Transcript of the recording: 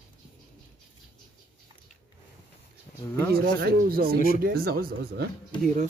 ይሄ ራሱ ነው እዛው ቦርድ። እዛው እዛው እዛው። ይሄ ራሱ።